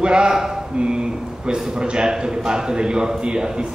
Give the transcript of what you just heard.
Questo progetto che parte dagli orti artistici.